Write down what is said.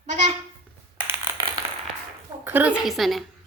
बघा. खरंच की सन्या.